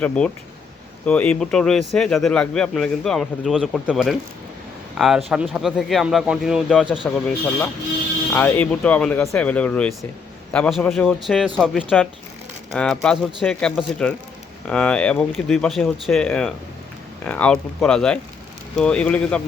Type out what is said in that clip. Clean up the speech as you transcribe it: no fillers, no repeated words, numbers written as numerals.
Board. তো এই বোর্ডটাও রয়েছে, যাদের লাগবে আপনারা কিন্তু আমার সাথে যোগাযোগ করতে পারেন। আর সামনে 7টা থেকে আমরা কন্টিনিউ দেওয়ার চেষ্টা করবো ইনশাল্লাহ। আর এই বোর্ডটাও আমাদের কাছে অ্যাভেলেবেল রয়েছে। তার পাশাপাশি হচ্ছে soft start plus হচ্ছে ক্যাপাসিটার এবং কি দুই পাশে হচ্ছে আউটপুট করা যায়। তো এগুলো কিন্তু।